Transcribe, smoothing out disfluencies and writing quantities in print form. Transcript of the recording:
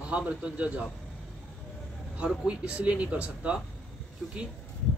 महामृत्युंजय जाप हर कोई इसलिए नहीं कर सकता क्योंकि।